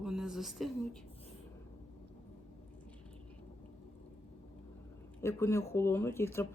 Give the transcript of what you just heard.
Вони застигнуть. Як вони охолонуть, їх треба.